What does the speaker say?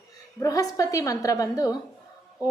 ಬೃಹಸ್ಪತಿ ಮಂತ್ರ ಬಂದು.